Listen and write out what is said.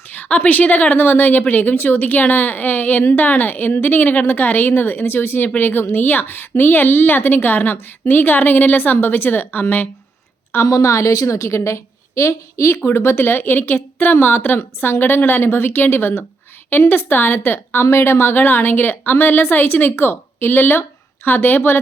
ആ ഇഷിത കടന്നു വന്നു കഴിഞ്ഞപ്പോഴേക്കും ചോദിക്കുകയാണ്, എന്താണ്, എന്തിനിങ്ങനെ കിടന്ന് കരയുന്നത് എന്ന് ചോദിച്ചു കഴിഞ്ഞപ്പോഴേക്കും നീ എല്ലാത്തിനും കാരണം, നീ കാരണം ഇങ്ങനെയല്ല സംഭവിച്ചത്. അമ്മ ഒന്ന് ആലോചിച്ച് നോക്കിക്കണ്ടേ. ഈ കുടുംബത്തിൽ എനിക്ക് എത്ര മാത്രം സങ്കടങ്ങൾ അനുഭവിക്കേണ്ടി വന്നു. എന്റെ സ്ഥാനത്ത് അമ്മയുടെ മകളാണെങ്കിൽ അമ്മ എല്ലാം സഹിച്ച് നിൽക്കോ? ഇല്ലല്ലോ. അതേപോലെ.